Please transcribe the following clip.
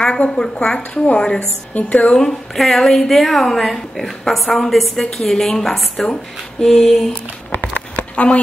Água por 4 horas. Então, pra ela é ideal, né? Passar um desse daqui, ele é em bastão. E amanhã.